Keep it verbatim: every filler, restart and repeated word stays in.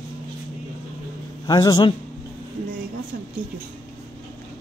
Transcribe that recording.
Ah, esos son. Le digo Santillo.